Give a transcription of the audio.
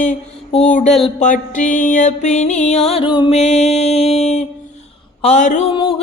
உடல் பற்றிய பிணியாருமே. அருமுக.